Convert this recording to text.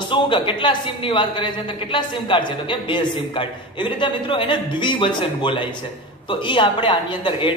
શું કે કેટલા સિમની વાત કરે છે, અંદર કેટલા સિમ કાર્ડ છે? તો કે બે સિમ કાર્ડ. એવી રીતે મિત્રો એને દ્વિવચન બોલાય છે. તો એ આપણે આની અંદર એડ.